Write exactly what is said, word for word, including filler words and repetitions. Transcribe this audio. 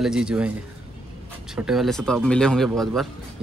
वाले जीजू हैं ये, छोटे वाले से तो आप मिले होंगे बहुत बार।